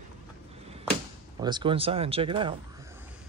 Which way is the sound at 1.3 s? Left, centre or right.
Centre.